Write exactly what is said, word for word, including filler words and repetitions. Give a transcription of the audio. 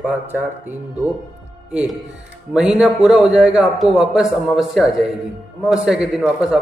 पाँच चार तीन दो एक। महीना पूरा हो जाएगा, आपको वापस अमावस्या आ जाएगी। अमावस्या के दिन वापस आप।